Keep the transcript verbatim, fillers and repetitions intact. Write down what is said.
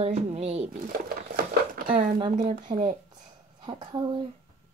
Maybe. Um, I'm gonna put it that color.